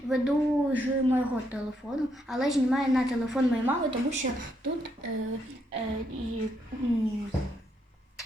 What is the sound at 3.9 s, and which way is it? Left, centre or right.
Speech, right.